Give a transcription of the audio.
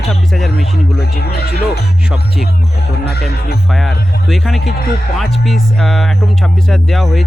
26,000 মেশিনগুলো, যেগুলো ছিল সবচেয়ে খতরনাক অ্যাম্পলিফায়ার। তো এখানে কিন্তু 5 পিস অ্যাটম 26,000 দেওয়া হয়েছে।